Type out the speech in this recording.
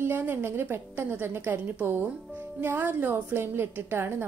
ഇല്ലാന്നുണ്ടെങ്കിൽ പെട്ടെന്ന് തന്നെ കരിഞ്ഞു പോവും. ഞാൻ ലോ ഫ്ലെയിമിൽ ഇട്ടിട്ടാണ്.